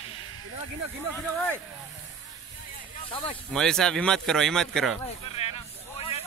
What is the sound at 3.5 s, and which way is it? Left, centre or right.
Speech, centre.